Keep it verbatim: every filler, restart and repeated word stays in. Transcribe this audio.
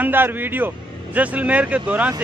शानदार वीडियो जैसलमेर के दौरान से।